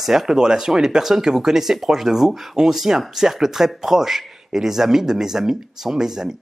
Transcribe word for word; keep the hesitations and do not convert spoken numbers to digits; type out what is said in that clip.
Cercle de relations et les personnes que vous connaissez proches de vous ont aussi un cercle très proche. Et les amis de mes amis sont mes amis.